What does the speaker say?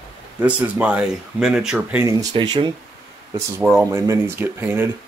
This is my miniature painting station. This is where all my minis get painted.